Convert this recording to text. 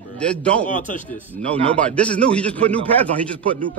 Just don't touch this. No, nobody. This is new. He just put new pads on. He just put new.